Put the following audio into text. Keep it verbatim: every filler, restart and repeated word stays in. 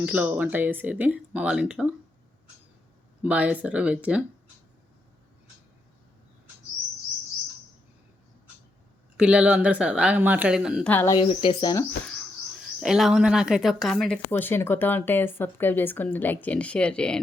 ఇంట్లో వంట చేసేది, మా వాళ్ళ ఇంట్లో బాగా చేస్తారు వెజ్. పిల్లలు అందరూ సరదాగా మాట్లాడిందంతా అలాగే పెట్టేశాను. ఎలా ఉందో నాకైతే ఒక కామెంట్ అయితే పోస్ట్ చేయండి. కొత్త అంటే సబ్స్క్రైబ్ చేసుకోండి, లైక్ చేయండి, షేర్ చేయండి.